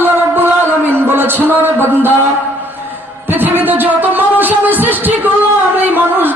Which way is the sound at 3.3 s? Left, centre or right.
Right.